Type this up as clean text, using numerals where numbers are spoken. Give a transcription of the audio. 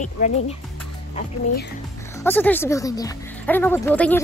Running after me. Also, there's a building there. I don't know what building it